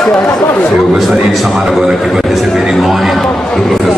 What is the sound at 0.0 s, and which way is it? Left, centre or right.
Speech, centre.